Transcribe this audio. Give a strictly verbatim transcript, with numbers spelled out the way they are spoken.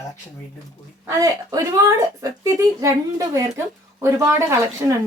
Collection വീണ്ടും കൂടി. അതെ, ഒരുപാട്, സത്യത്തിൽ രണ്ടു പേർക്കും ഒരുപാട് കളക്ഷൻ ഉണ്ട്.